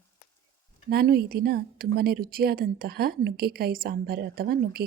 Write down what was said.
ನಾನು ಈ ದಿನ ತುಂಬಾ ರುಚಿಯಾದಂತಹ ನುಗ್ಗೆಕಾಯಿ ಸಾಂಬಾರು ಅಥವಾ ನುಗ್ಗೆ.